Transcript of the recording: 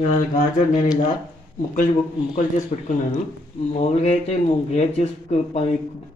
గాజర్ నేను ఇలా ముక్కలు ముక్కలు చేసి పెట్టుకున్నాను. మామూలుగా అయితే గ్రేట్ చేసి.